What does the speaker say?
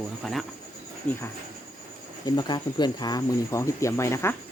นะคะนะ นี่ค่ะ เห็นไหมคะเพื่อนๆคะมือนี้ของที่เตรียมไว้นะคะ